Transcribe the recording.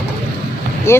ये।